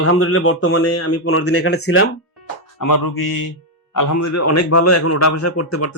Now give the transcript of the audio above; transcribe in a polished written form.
আলহামদুলিল্লাহ বর্তমানে আমি 15 দিন এখানে ছিলাম। আমার রোগী আলহামদুলিল্লাহ অনেক ভালো, এখন ওঠা বসা করতে পারতেছে।